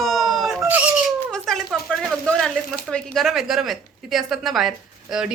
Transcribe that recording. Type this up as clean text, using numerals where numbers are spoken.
मस्त आणले पॉपकॉर्न. हे बघ, दोन आणलेत मस्तपैकी. गरम आहेत, गरम आहेत. तिथे असतात ना बाहेर.